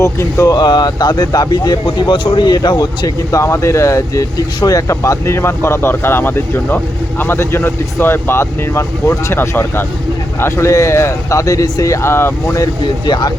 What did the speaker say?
কিন্তু তাদের দাবি যে প্রতি বছরই এটা হচ্ছে, কিন্তু আমাদের যে টিকসই একটা বাঁধ নির্মাণ করা দরকার আমাদের জন্য টিকসই বাঁধ নির্মাণ করছে না সরকার। আসলে তাদের সেই মনের যে।